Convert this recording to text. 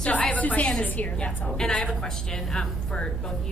So I have a question. Suzanne is here, that's all. And I have a question for both you.